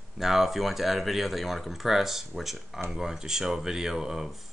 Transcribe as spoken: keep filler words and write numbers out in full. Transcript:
Now if you want to add a video that you want to compress, which I'm going to show a video of.